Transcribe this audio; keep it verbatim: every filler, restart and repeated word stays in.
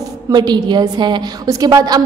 Materials हैं। उसके बाद।